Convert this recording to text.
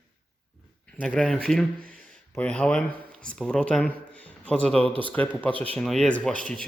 Nagrałem film, pojechałem z powrotem, wchodzę do sklepu, patrzę się, no jest właściciel.